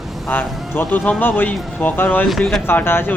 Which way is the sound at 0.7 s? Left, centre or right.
Left.